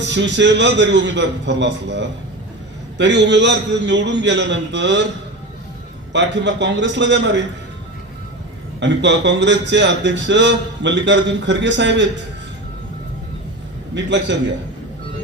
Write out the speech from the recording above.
शिवसेनेला जरी उमेदवार ठरला असला तरी उमेदवार तिथे निवडून गेल्यानंतर पाठिंबा काँग्रेसला देणार आहे आणि काँग्रेसचे अध्यक्ष मल्लिकार्जुन खरगे साहेब आहेत. नीट लक्षात घ्या.